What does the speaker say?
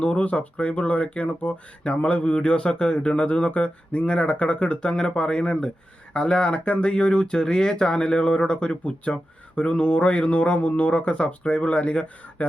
300 subscribe ഉള്ളവരൊക്കെയാണ് ഇപ്പോൾ നമ്മളെ വീഡിയോസൊക്കെ ഇടണത് എന്നൊക്കെ നിങ്ങൾ ഇടക്കിടക്ക് എടുത്ത് അങ്ങനെ പറയുന്നുണ്ട്. അല്ല, എനക്കെന്താ ഈ ഒരു ചെറിയ ചാനലുകളോടൊക്കെ ഒരു പുച്ഛം? ഒരു 100-ഓ 200-ഓ 300-ഓ ഒക്കെ സബ്സ്ക്രൈബുള്ള അല്ലെങ്കിൽ